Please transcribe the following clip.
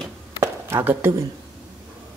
Agatüwena.